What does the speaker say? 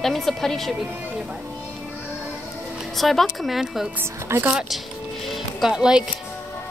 That means the putty should be nearby. So I bought command hooks. I got like